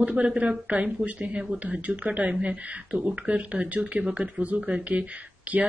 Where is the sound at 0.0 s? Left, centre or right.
Right.